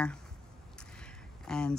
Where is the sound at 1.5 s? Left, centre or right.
Centre.